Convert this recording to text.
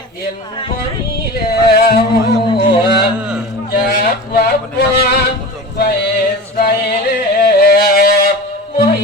เห็นบ่มีแล้ว จากว่าบ่ ไปใส่แล้วบ่